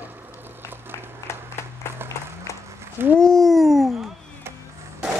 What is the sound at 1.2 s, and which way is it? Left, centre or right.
Applause, left.